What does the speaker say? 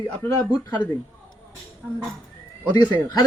আপনারা ভোট কারে দেইন? আমরা ওদিকে কারে।